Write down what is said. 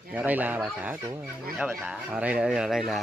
Dạ, đây là bà xã của Dạ, bà xã. À, đây là.